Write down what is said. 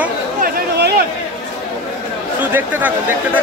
শুধু দেখতে থাকুন, দেখতে থাকুন।